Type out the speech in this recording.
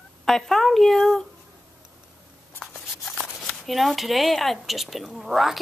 I found you! You know, today I've just been rocking.